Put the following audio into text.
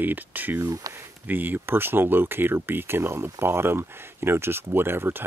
To the personal locator beacon on the bottom, just whatever type.